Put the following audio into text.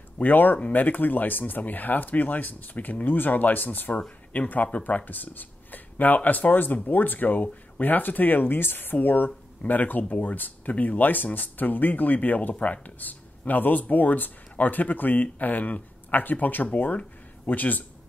We are medically licensed and we have to be licensed. We can lose our license for improper practices. Now, as far as the boards go, we have to take at least 4 medical boards to be licensed to legally be able to practice. Now, those boards are typically an acupuncture board, which is